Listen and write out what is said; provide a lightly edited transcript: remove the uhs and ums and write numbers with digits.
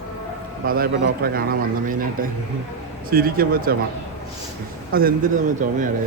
അപ്പോൾ അതാ ഇപ്പോൾ ഡോക്ടറെ കാണാൻ വന്ന മെയിനായിട്ട്. ചിരിക്കുമ്പോൾ ചുമ, അതെന്തിനു നമ്മൾ ചുമയാണ്?